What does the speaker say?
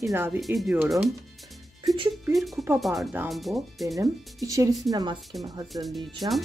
İlave ediyorum. Küçük bir kupa bardağım bu benim. İçerisinde maskemi hazırlayacağım.